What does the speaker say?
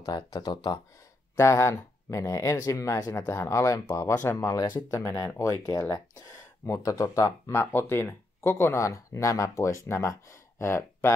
Että tähän menee ensimmäisenä tähän alempaa vasemmalle ja sitten menee oikealle. Mutta mä otin kokonaan nämä pois, nämä.